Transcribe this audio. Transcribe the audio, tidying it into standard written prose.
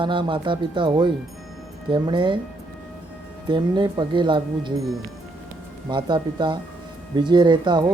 માતા પિતા હોય તેમણે તેમને પગે લાગવું જોઈએ. માતા પિતા બીજે રહેતા હોય.